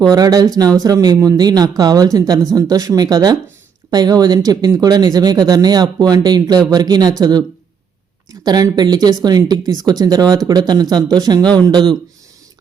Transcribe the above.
పోరాడాల్సిన అవసరం ఏముంది? నాకు కావాల్సింది తన సంతోషమే కదా. పైగా వదిన చెప్పింది కూడా నిజమే కదా అన్నయ్య. అప్పు అంటే ఇంట్లో ఎవ్వరికీ నచ్చదు. తనని పెళ్లి చేసుకుని ఇంటికి తీసుకొచ్చిన తర్వాత కూడా తను సంతోషంగా ఉండదు.